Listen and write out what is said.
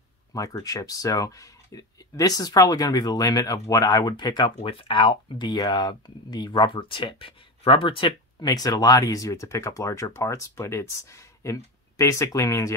microchips. So this is probably going to be the limit of what I would pick up without the rubber tip. Rubber tip makes it a lot easier to pick up larger parts, but it basically means you